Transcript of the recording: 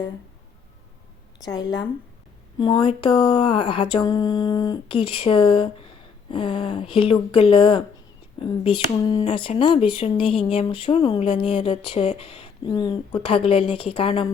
চাইলাম। মই তো হাজং কিরসে হিলুক গেলে বিছুন আছে না, বিছুন নিয়ে হিঙে মুসুন উংলা নিয়ে রচ্ছে কোথা গেলে নাকি, কারণ।